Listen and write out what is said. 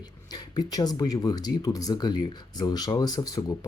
Під час бойових дій тут взагалі залишалося всього